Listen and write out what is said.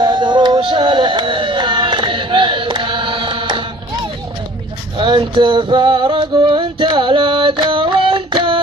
دروس الحلة. انت فارق وانت لاقى وانت.